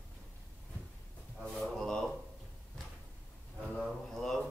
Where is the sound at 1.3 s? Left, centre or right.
Centre.